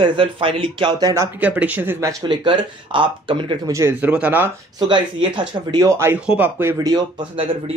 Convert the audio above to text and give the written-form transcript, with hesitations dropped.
Result finally क्या होता है, आपकी क्या प्रेडिक्शन है इस मैच को लेकर, आप कमेंट करके मुझे जरूर बताना। सो गाइस ये था आज का video. I hope आपको ये वीडियो पसंद। अगर वीडियो